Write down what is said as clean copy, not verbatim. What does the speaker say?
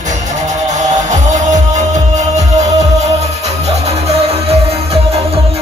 (no speech)